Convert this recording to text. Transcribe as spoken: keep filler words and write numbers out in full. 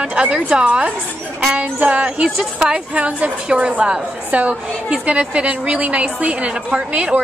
Other dogs, and uh, he's just five pounds of pure love. So he's gonna fit in really nicely in an apartment or